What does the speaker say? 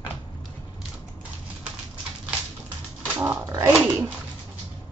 Alrighty.